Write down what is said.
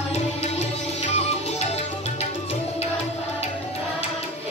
(no speech)